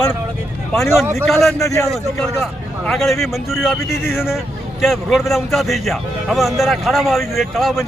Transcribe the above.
પણ પાણીનો નિકાલ જ નથી. આનો નિકાલ આગળ એવી મંજૂરીઓ આપી દીધી છે ને કે રોડ બધા ઊંચા થઈ ગયા. હવે અંદર આ ખાડામાં આવી ગયું, એક તળાવ બની.